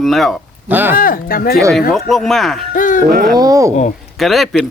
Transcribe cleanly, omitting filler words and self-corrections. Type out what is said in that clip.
แล้ว จำได้ ที่ให้หกลงมา โอ้ ก็เลยเป็น